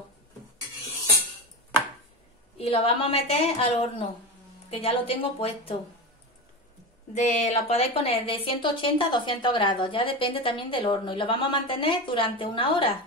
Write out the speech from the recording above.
Y lo vamos a meter al horno, que ya lo tengo puesto. Lo podéis poner de 180 a 200 grados, ya depende también del horno. Y lo vamos a mantener durante una hora.